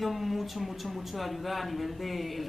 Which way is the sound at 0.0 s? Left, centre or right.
Centre.